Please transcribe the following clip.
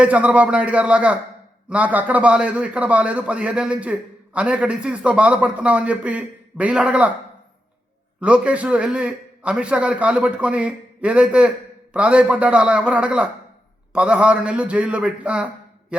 చంద్రబాబు నాయుడు గారు లాగా నాకు అక్కడ బాగాలేదు, ఇక్కడ బాగాలేదు, 15 ఏళ్ళ నుంచి అనేక డిసీజ్తో బాధపడుతున్నామని చెప్పి బెయిల్ అడగల. లోకేష్ వెళ్ళి అమిత్ షా గారి కాళ్ళు పట్టుకొని ఏదైతే ప్రాధేయపడ్డాడో అలా ఎవరు అడగల. 16 నెలలు జైల్లో పెట్టినా.